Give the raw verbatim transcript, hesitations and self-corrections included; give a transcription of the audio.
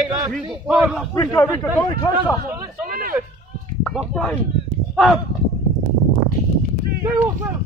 Rico, Rico, go closer. My friend, up.